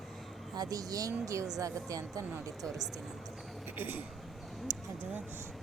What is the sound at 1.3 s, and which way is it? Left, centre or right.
Speech, right.